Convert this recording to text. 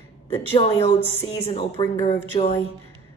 The jolly old seasonal bringer of joy.